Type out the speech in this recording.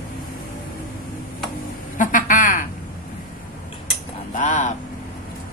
Mantap.